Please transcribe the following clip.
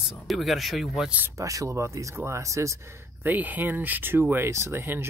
We got to show you what's special about these glasses. They hinge two ways, so they hinge